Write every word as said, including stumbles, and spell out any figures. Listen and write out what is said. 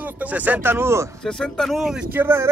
sesenta nudos. sesenta nudos de izquierda a derecha.